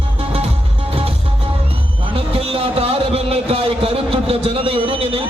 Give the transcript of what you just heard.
കണക്കില്ലാത്ത ആരവങ്ങൾക്കായി കരുത്തുറ്റ ജനത ഒരുങ്ങി.